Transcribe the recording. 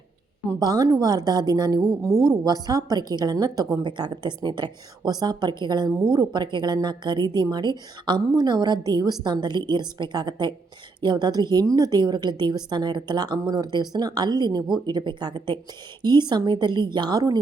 ಭಾನುವಾರದ ದಿನ ನೀವು 3 ಹೊಸ ಪೊರಕೆಗಳನ್ನು ತಗೊಬೇಕಾಗತ್ತೆ ಸ್ನೇಹಿತರೆ. ಹೊಸ ಪೊರಕೆಗಳನ್ನು 3 ಪೊರಕೆಗಳನ್ನು ಖರೀದಿ ಮಾಡಿ ಅಮ್ಮನವರ ದೇವಸ್ಥಾನದಲ್ಲಿ ಇರಿಸ್ಬೇಕಾಗತ್ತೆ. ಯಾವುದಾದ್ರೂ ಹೆಣ್ಣು ದೇವರುಗಳ ದೇವಸ್ಥಾನ ಇರುತ್ತಲ್ಲ, ಅಮ್ಮನವ್ರ ದೇವಸ್ಥಾನ, ಅಲ್ಲಿ ನೀವು ಇಡಬೇಕಾಗತ್ತೆ. ಈ ಸಮಯದಲ್ಲಿ ಯಾರು